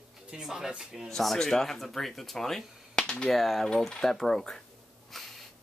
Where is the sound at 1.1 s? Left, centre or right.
Centre.